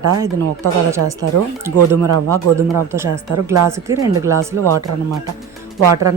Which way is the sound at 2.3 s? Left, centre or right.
Centre.